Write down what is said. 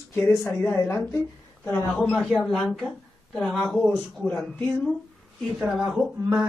¿Quieres salir adelante? Trabajo magia blanca, trabajo oscurantismo y trabajo